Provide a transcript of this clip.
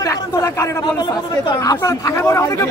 ব্যর্থতা কার এটা বলেন স্যার? আপনারা থাকার পরে আমাদেরকে।